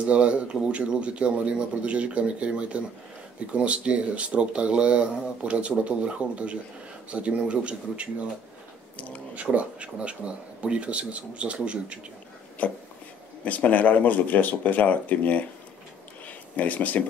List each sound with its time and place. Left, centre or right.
0.0 s speech: right
8.9 s speech: left
9.3 s speech: right
12.6 s speech: left
16.3 s a sound: left